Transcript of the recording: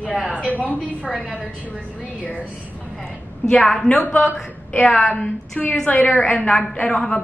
Yeah. It won't be for another 2 or 3 years. Okay. Yeah, notebook, 2 years later, and I don't have a